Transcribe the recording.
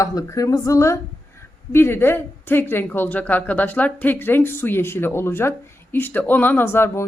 Kırmızılı, biri de tek renk olacak arkadaşlar. Tek renk su yeşili olacak. İşte ona nazar.